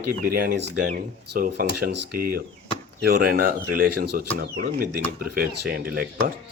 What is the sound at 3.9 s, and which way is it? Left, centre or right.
Speech, right.